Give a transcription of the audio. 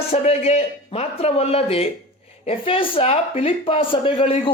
ಸಭೆಗೆ ಮಾತ್ರವಲ್ಲದೆ ಎಫೆಸ, ಫಿಲಿಪ್ಪ ಸಭೆಗಳಿಗೂ.